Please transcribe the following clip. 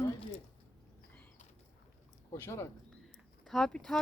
Haydi. Koşarak. Tabii.